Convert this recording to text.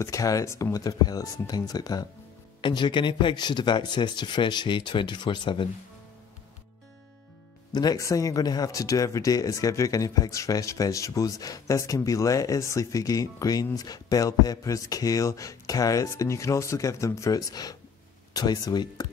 with carrots and with their pellets and things like that. And your guinea pig should have access to fresh hay 24/7. The next thing you're going to have to do every day is give your guinea pigs fresh vegetables. This can be lettuce, leafy greens, bell peppers, kale, carrots, and you can also give them fruits twice a week.